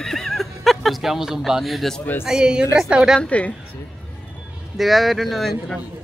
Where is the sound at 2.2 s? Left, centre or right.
Centre.